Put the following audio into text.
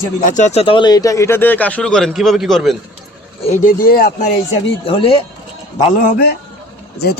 আচ্ছা আচ্ছা, তাহলে এটা এটা দিয়ে কাজ শুরু করেন, কিভাবে কি করবেন? এইটা দিয়ে আপনার এই হিসাবই হলে ভালো হবে, যেহেতু।